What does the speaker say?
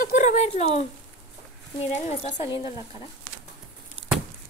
Ocurre verlo. Miren, me está saliendo la cara.